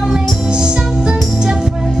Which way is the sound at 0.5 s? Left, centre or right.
Centre.